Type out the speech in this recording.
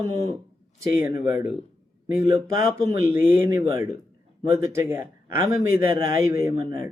చేయనివాడు, మీలో పాపము లేనివాడు మొదటగా ఆమె మీద రాయి వేయమన్నాడు.